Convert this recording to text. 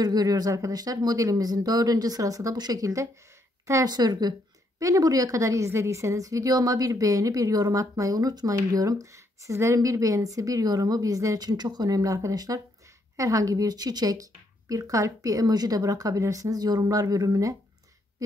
Örgü örüyoruz arkadaşlar. Modelimizin dördüncü sırası da bu şekilde ters örgü. Beni buraya kadar izlediyseniz videoma bir beğeni, bir yorum atmayı unutmayın diyorum. Sizlerin bir beğenisi, bir yorumu bizler için çok önemli arkadaşlar. Herhangi bir çiçek, bir kalp, bir emoji de bırakabilirsiniz yorumlar bölümüne.